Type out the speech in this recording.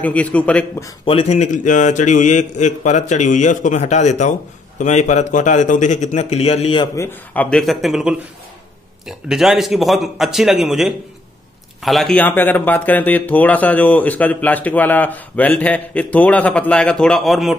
क्योंकि इसके ऊपर एक पॉलीथीन चढ़ी हुई है, एक परत चढ़ी हुई है, उसको मैं हटा देता हूँ। तो मैं ये परत को हटा देता हूँ। देखिए कितना क्लियरली यहाँ पे आप देख सकते हैं, बिल्कुल डिजाइन इसकी बहुत अच्छी लगी मुझे। हालांकि यहाँ पे अगर बात करें तो ये थोड़ा सा जो इसका जो प्लास्टिक वाला बेल्ट है ये थोड़ा सा पतला आएगा, थोड़ा और मोटा।